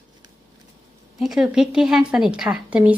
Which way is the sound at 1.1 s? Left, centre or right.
Centre.